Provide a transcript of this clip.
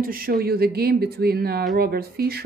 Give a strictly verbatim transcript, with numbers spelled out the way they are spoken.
To show you the game between uh, Robert Fischer.